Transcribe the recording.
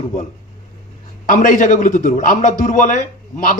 দুর্বল, আমরা এই জায়গাগুলোতে দুর্বল। আমরা দুর্বলে মাদক।